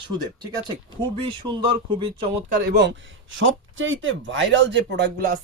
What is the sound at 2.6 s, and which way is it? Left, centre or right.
Speech, right.